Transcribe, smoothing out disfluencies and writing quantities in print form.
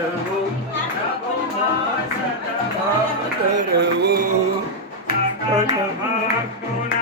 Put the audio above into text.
કરવો.